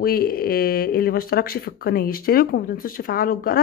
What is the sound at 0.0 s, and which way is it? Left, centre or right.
Speech, left.